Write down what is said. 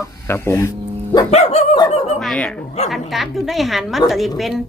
ครับผม แม่ คันกลับอยู่ในหันมันก็สิเป็น